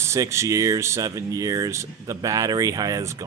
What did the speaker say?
6 years, 7 years, the battery has